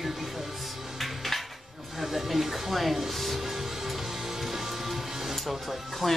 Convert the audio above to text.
Because I don't have that many clamps. So it's like clamp.